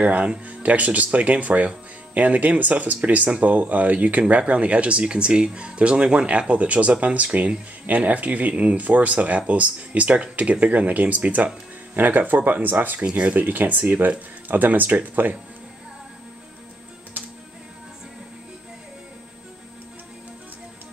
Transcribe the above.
On to actually just play a game for you. And the game itself is pretty simple. You can wrap around the edges. You can see there's only one apple that shows up on the screen, and after you've eaten 4 or so apples, you start to get bigger and the game speeds up. And I've got 4 buttons off screen here that you can't see, but I'll demonstrate the play.